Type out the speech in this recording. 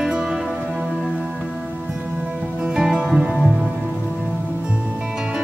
(no speech)